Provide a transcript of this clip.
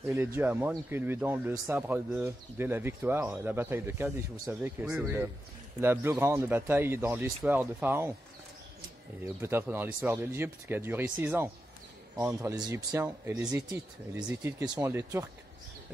Et les dieux Amon qui lui donnent le sabre de la victoire, la bataille de Kadesh. Vous savez que c'est la plus grande bataille dans l'histoire de Pharaon, et peut-être dans l'histoire de l'Égypte, qui a duré 6 ans, entre les Égyptiens et les Hittites. Et les Hittites qui sont les Turcs.